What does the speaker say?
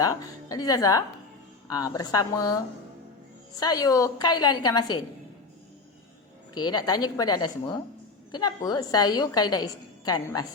Kali Zaza bersama sayur kailan ikan masin. Okey, nak tanya kepada anda semua, kenapa sayur kailan ikan masin?